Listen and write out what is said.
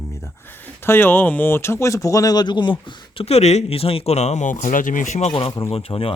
타이어 뭐 창고에서 보관해 가지고 뭐 특별히 이상 있거나 뭐 갈라짐이 심하거나 그런 건 전혀.